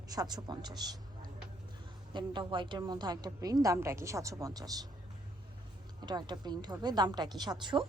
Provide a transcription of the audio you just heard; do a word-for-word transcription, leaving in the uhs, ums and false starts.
সাতশো পঞ্চাশ। দেন এটা হোয়াইটের মধ্যে একটা প্রিন্ট, দামটা কি সাতশো পঞ্চাশ। এটা একটা প্রিন্ট হবে, দামটা কি সাতশো।